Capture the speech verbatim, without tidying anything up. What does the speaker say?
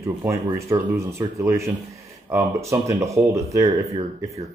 To a point where you start losing circulation, um, but something to hold it there if you're if you're.